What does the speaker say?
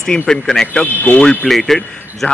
16 pin connector, gold plated, जहां।